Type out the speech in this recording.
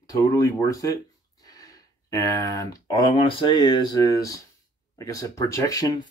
Totally worth it. And all I want to say is like I said, Projection